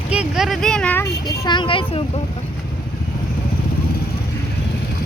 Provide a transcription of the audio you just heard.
इतकी गर्दी आहे ना की सांगायचं नको.